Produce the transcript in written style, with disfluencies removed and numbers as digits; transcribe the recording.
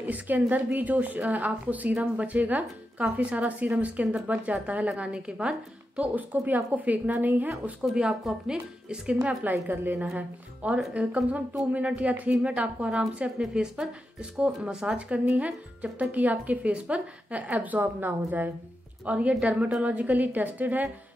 इसके अंदर भी जो आपको सीरम बचेगा, काफ़ी सारा सीरम इसके अंदर बच जाता है लगाने के बाद, तो उसको भी आपको फेंकना नहीं है, उसको भी आपको अपने स्किन में अप्लाई कर लेना है। और कम से कम 2 मिनट या 3 मिनट आपको आराम से अपने फेस पर इसको मसाज करनी है, जब तक कि आपके फेस पर एब्जॉर्ब ना हो जाए। और ये डर्मेटोलॉजिकली टेस्टेड है।